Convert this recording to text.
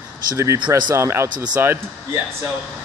Should they be pressed out to the side? Yeah, so.